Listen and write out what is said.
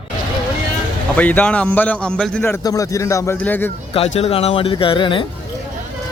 അപ്പോൾ ഇതാണ് അമ്പലം. അമ്പലത്തിന്റെ അടുത്ത് നമ്മൾ എത്തിയിട്ടുണ്ട്. അമ്പലത്തിലേക്ക് കാഴ്ചകൾ കാണാൻ വേണ്ടിയിട്ട് കയറുകയാണ്.